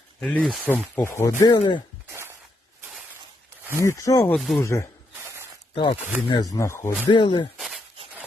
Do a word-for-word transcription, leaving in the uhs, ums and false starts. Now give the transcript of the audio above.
Лісом походили. Нічого дуже так і не знаходили.